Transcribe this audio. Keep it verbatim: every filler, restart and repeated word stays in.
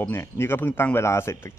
เนี่ยนี่ก็เพิ่งตั้งเวลาเสร็จ